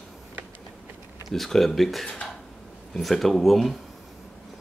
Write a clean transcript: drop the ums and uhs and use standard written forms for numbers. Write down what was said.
This is quite a big infected worm.